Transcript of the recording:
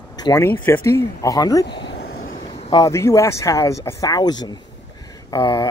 20, 50, 100? The U.S. has 1,000.